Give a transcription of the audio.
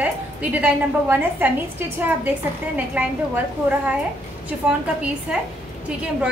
तो ये design number 1 है, सेमी स्टिच है, आप देख सकते हैं नेकलाइन पे वर्क हो रहा है, शिफॉन का पीस है, ठीक है।